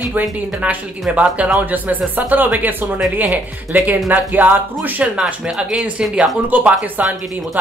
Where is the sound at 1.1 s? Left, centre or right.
Right.